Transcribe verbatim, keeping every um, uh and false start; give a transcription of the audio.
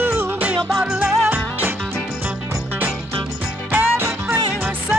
Me about love. Everything.